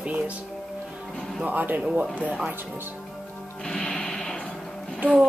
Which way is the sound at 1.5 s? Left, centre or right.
Right.